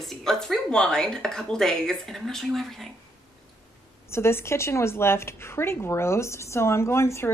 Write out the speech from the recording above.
Let's rewind a couple days and I'm gonna show you everything. So this kitchen was left pretty gross, so I'm going through.